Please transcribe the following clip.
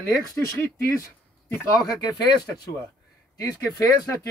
Der nächste Schritt ist, ich brauche ein Gefäß dazu. Das Gefäß natürlich.